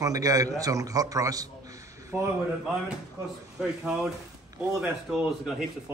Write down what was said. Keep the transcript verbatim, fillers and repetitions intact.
One to go. It's on hot price. Firewood at the moment, of course, very cold. All of our stores have got heaps of